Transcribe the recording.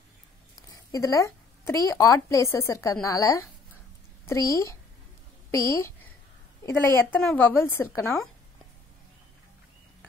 இதில் 3 add places இருக்கிறதுனால 3 P. இதில் எத்தனை வவல்ஸ் இருக்குன்னா?